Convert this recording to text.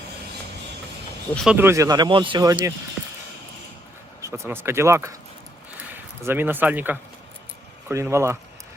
Ну що, друзі, на ремонт сьогодні. Що це у нас, Каділак? Заміна сальника колінвала.